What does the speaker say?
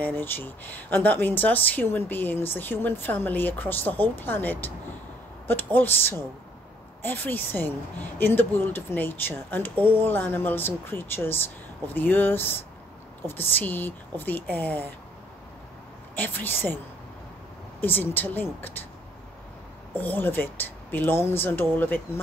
Energy. And that means us human beings, the human family across the whole planet, but also everything in the world of nature and all animals and creatures of the earth, of the sea, of the air. Everything is interlinked. All of it belongs and all of it